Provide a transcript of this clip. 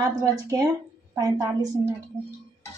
7:45 पे।